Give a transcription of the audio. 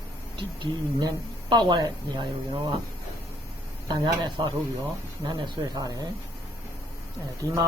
ဒီနဲ့ပေါက်သွားတဲ့နေရာတွေကိုကျွန်တော်ကသံပြားနဲ့အစားထိုးပြီးတော့နန်းနဲ့ဆွဲထားတယ်။အဲဒီမှာ။